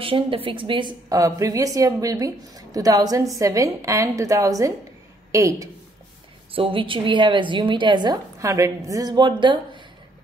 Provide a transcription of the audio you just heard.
The fixed base previous year will be 2007 and 2008. So which we have assumed it as a 100. This is what the